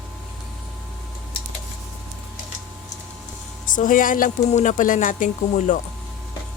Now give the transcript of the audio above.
So hayaan lang po muna pala natin kumulo.